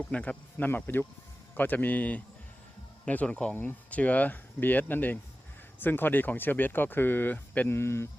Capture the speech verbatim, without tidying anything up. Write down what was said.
นะครับน้ำหมักประยุกต์ก็จะมี ในส่วนของเชื้อ บี เอส นั่นเอง ซึ่งข้อดีของเชื้อ บี เอส ก็คือเป็น